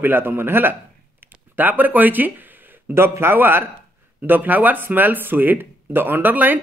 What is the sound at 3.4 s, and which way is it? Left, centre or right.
Speech, right.